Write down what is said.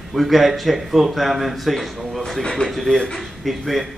We've got it checked full-time and seasonal. We'll see which it is. He's been,